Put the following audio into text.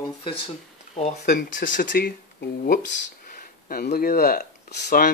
Authenticity. Whoops. And look at that. Signed.